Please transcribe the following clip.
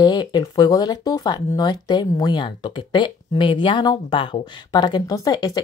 El fuego de la estufa no esté muy alto, que esté mediano bajo, para que entonces ese